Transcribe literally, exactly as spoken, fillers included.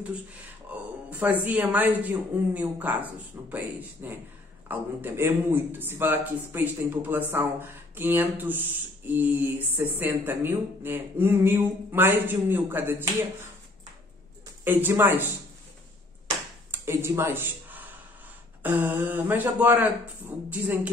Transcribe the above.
Fazia mais de um mil casos no país, né? Há algum tempo. É muito. Se falar que esse país tem população quinhentos e sessenta mil, né? Um mil, mais de um mil cada dia, é demais. É demais. Uh, mas agora dizem que